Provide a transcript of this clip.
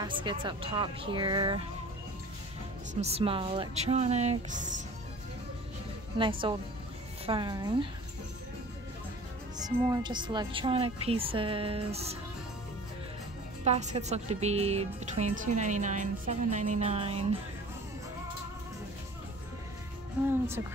Baskets up top here. Some small electronics. Nice old phone. Some more just electronic pieces. Baskets look to be between $2.99 and $7.99. Oh, it's a